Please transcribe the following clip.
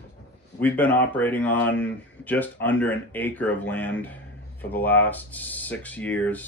We've been operating on just under an acre of land for the last 6 years.